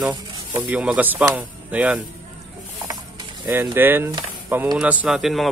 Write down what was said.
No? Huwag yung magaspang. Ayan. And then, pamunas natin mga